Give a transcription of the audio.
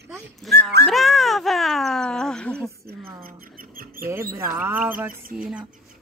Dai. Brava! Bravissima. Che brava Xina.